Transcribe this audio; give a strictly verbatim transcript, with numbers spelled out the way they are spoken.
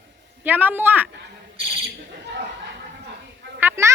อย่ามามั่ว อาบน้